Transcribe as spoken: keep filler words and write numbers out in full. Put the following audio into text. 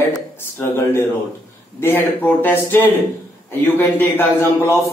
Struggled a lot. They had protested. You can take the example of